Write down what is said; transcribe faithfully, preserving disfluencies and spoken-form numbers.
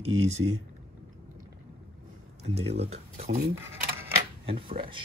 Easy. And they look clean and fresh.